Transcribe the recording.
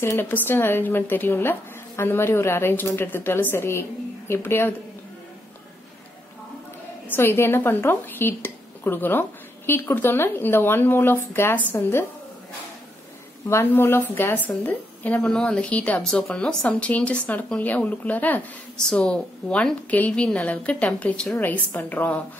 Cylinder piston arrangement தெரியும்ல, அந்த மாதிரி ஒரு அரேஞ்ச்மெண்ட் எடுத்துக்கிட்டாலும் சரி, எப்படியாவது. ஸோ இது என்ன பண்றோம்? ஹீட் கொடுக்குறோம். ஹீட் கொடுத்தோம்னா இந்த 1 mole of gas வந்து என்ன பண்ணுவோம்? அந்த ஹீட்டை அப்சர்வ் பண்ணணும். சம் சேஞ்சஸ் நடக்கும் இல்லையா உள்ளுக்குள்ளார? ஸோ 1 கெல்வின் அளவுக்கு டெம்பரேச்சரும் ரைஸ் பண்றோம்.